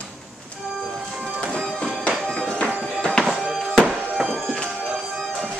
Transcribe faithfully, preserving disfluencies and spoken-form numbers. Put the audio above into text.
Raz, dwa, trzy, cztery, pięć, sześć, siedem, osiem. Raz, dwa.